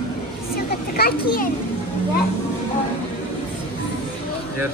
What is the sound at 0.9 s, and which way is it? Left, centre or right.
Speech, left.